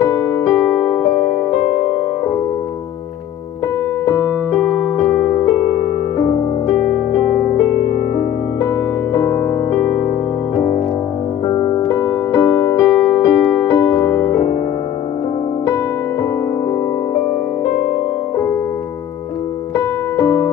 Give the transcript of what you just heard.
(no speech)